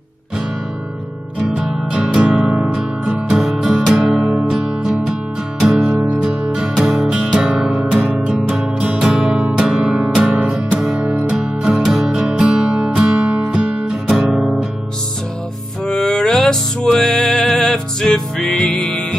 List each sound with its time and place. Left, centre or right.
1.4 s music: centre
9.8 s music: centre
15.9 s music: centre